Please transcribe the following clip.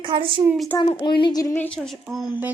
Kardeşim bir tane oyuna girmeye çalışıyor. Ama ben